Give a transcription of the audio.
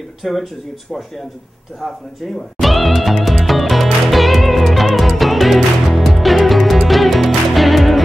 But 2 inches you'd squash down to half an inch anyway.